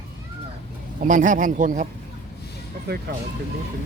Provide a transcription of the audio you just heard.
ประมาณ 5,000 คนครับ ก็เคยข่าวถึงรู้ถึง